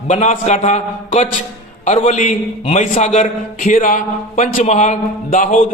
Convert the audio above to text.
Banaskantha, Kutch, Aravalli, Mahisagar, Kheda, Panchmahal, Dahod.